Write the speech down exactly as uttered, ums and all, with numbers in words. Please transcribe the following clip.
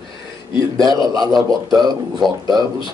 E nela lá nós botamos, votamos.